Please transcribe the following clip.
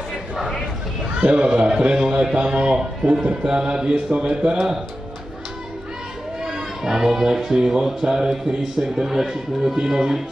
Evo ga, krenula je tamo utrka na 200 metara. Tamo znači Lončarek, Risek, Drljačić, Milutinović.